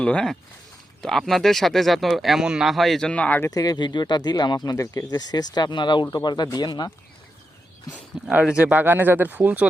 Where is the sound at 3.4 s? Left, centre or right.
Left.